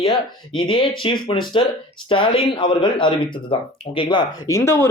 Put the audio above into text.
இதே chief minister Stalin அவர்கள் அறிவித்தது தான். ஓகேங்களா? இந்த ஒரு